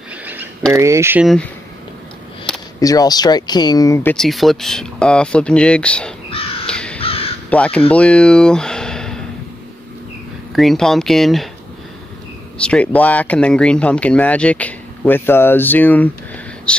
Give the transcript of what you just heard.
Variation. These are all Strike King Bitsy Flips flipping jigs. Black and blue, green pumpkin, straight black, and then green pumpkin magic with a Zoom.